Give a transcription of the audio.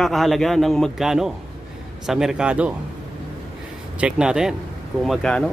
Kakahalaga ng magkano sa merkado. Check natin kung magkano.